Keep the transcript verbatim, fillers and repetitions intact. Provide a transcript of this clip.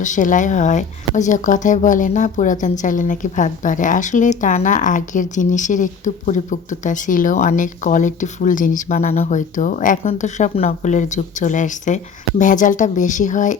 সেলাই হয়। ওই যে কথায় বলে না, পুরাতন চাইলে নাকি ভাত বাড়ে, আসলে তা না। আগের জিনিসের একটু পরিপুক্ততা ছিল, অনেক কোয়ালিটিফুল জিনিস বানানো হইতো। এখন তো সব নকলের যুগ চলে আসছে, ভেজালটা বেশি হয়।